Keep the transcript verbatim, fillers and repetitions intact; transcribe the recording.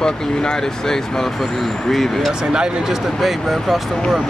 Fucking United States, motherfuckers is grieving. You know what I'm saying? Not even just the Bay, but across the world.